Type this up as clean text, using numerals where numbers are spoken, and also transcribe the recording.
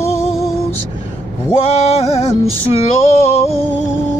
One slow.